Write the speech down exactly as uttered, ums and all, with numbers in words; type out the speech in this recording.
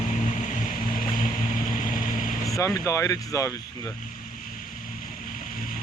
Sen bir daire çiz abi üstünde.